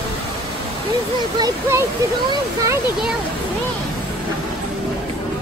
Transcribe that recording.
This is a great place to go inside to get a drink.